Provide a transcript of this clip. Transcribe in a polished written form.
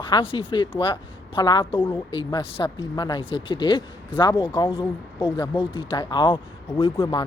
Hansi Flick အတွက်ဖလားသုံးလုံးအိမ်မက်ဆက်ပြီးမတ်နိုင်ဆဲဖြစ်တယ်။ကစားပုံအကောင်းဆုံးပုံစံမဟုတ်သည့်တိုင်အောင်အဝေးကွင်းမှာ